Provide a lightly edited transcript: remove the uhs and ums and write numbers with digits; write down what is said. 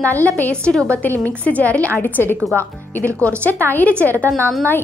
നല്ല പേസ്റ്റ് രൂപത്തിൽ മിക്സി ജാറിൽ അടിച്ചെടുക്കുക. ഇതിൽ കുറച്ച് തൈര് ചേർത്ത് നന്നായി